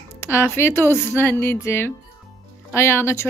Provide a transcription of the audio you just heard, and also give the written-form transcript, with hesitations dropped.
Afiyet olsun anneciğim. Ayağına.